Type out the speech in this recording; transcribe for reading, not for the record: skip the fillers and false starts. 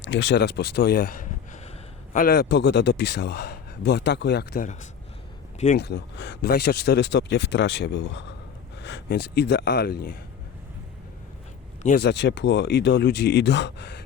Jeszcze raz postoję, ale pogoda dopisała. Była tako jak teraz. Piękno. 24 stopnie w trasie było. Więc idealnie. Nie za ciepło i do ludzi, i do.